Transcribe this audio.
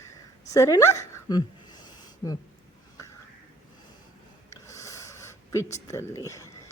సరేనా? పిచ్చి తల్లి.